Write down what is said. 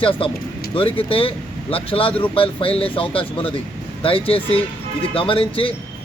చేస్తాము. దొరికితే లక్షలాది రూపాయలు ఫైన్ వేసే అవకాశం ఉన్నది. దయచేసి ఇది గమనించి.